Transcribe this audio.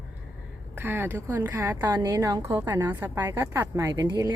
ค่ะทุกคนคะตอนนี้น้องโคกกับน้องสไปก็ตัดใหม่เป็นที่เรียบ